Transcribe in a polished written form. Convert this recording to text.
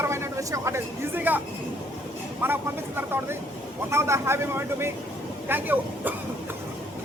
విషయం అంటే ఈజీగా మనం పంపించిన తర్వాత ఉంటుంది. One of the happy moment me. Thank you.